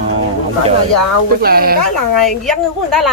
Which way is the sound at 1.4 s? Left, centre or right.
Right.